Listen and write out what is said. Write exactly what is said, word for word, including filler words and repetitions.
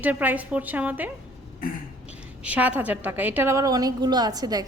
এটার প্রাইস পড়ছে আমাদের সাত হাজার টাকা। এটার আবার অনেকগুলো আছে দেখ।